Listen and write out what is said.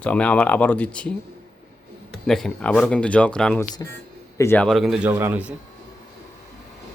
তো আমি আবারও দিচ্ছি, দেখেন আবারও কিন্তু জগ রান হচ্ছে। এই যে আবারও কিন্তু জগ রান হয়েছে।